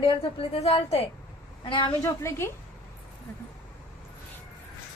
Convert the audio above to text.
झोपले तर चालतंय आणि आम्ही झोपले की.